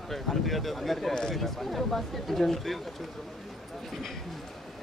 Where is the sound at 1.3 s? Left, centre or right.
Centre.